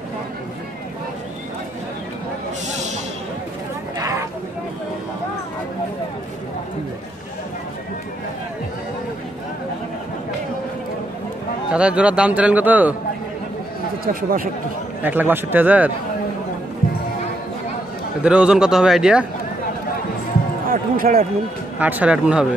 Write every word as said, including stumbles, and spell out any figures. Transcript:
চাচা জোড়ার দাম চাইলেন কত? একশো বাষট্টি। এক লাখ বাষট্টি হাজার। এদের ওজন কত হবে আইডিয়া? আট মণ সাড়ে আট মণ। আট সাড়ে আট মণ হবে।